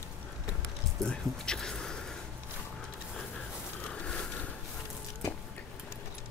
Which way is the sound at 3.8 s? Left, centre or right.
Centre.